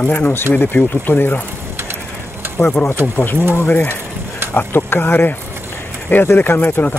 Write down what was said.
Non si vede più, tutto nero. Poi ho provato un po' a smuovere, a toccare e la telecamera è tornata.